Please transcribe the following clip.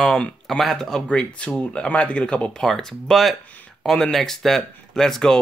I might have to upgrade to, I might have to get a couple parts. But on the next step, let's go.